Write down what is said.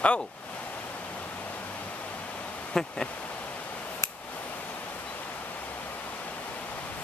Oh!